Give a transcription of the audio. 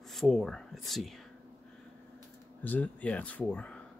4. Let's see. Is it? Yeah, it's 4.